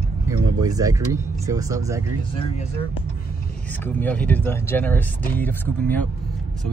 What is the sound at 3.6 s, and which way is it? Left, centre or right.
Speech, centre.